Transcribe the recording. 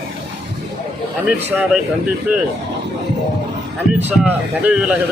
அமித்ஷாவை கண்டித்து அமித்ஷா பதவி விலக.